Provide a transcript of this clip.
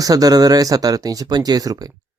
साधारण दर आहे 7345 रुपये.